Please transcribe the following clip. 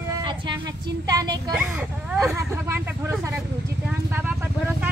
अच्छा अहाँ चिंता नहीं करू, अहाँ भगवान पर भरोसा रखू, जितहन बाबा पर भरोसा।